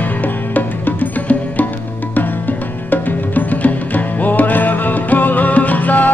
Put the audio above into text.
Whatever color.